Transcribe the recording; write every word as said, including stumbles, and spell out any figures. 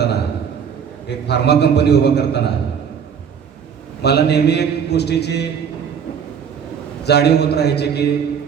करताना, एक pharma company उभा करताना मला नेहमी एक गोष्टीची जाणीव होत राहायची की.